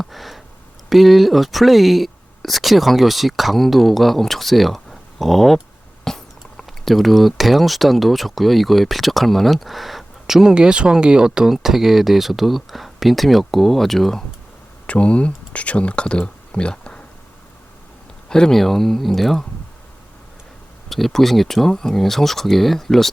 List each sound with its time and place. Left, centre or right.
0.0 s a sound: centre
0.9 s speech: centre
14.8 s speech: left
18.3 s speech: centre
20.9 s speech: centre